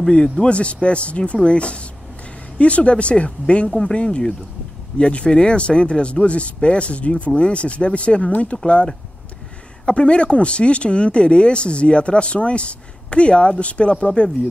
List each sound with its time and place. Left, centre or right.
0.1 s speech: left
3.6 s speech: centre
3.9 s speech: left
9.8 s speech: left